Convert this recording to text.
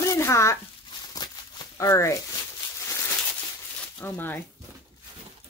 In hot. All right. Oh my.